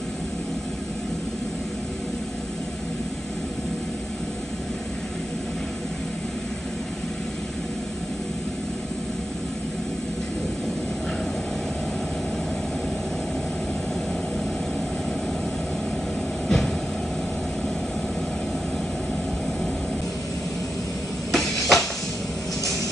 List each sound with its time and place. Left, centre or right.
16.4 s vehicle: centre
21.3 s train: centre